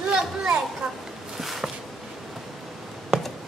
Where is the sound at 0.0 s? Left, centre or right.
Centre.